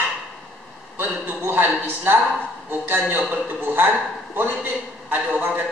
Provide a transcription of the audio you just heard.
Pertubuhan Islam bukannya pertubuhan politik. Ada orang kata